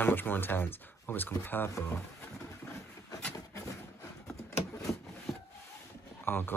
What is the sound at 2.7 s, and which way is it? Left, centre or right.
Vehicle, left.